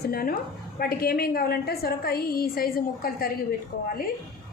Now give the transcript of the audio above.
వాటికి ఏమేం కావాలంటే సొరకాయ ఈ సైజు ముక్కలు తరిగి పెట్టుకోవాలి.